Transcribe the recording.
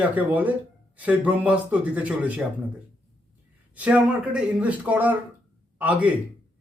যাকে বলে, সেই ব্রহ্মাস্ত্র দিতে চলেছি আপনাদের। শেয়ার মার্কেটে ইনভেস্ট করার আগে।